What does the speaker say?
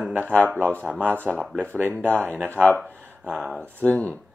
นะครับเราสามารถสลับ reference ได้นะครับซึ่ง